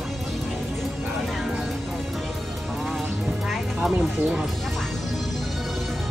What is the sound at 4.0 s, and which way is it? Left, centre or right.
Speech, centre.